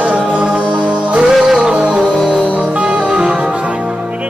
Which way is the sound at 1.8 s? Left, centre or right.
Right.